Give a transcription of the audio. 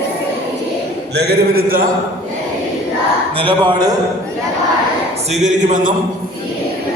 ലഹരി വിരുദ്ധ നിലപാട് സ്വീകരിക്കുമെന്നും.